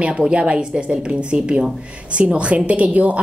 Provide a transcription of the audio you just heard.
Me apoyabais desde el principio, sino gente que yo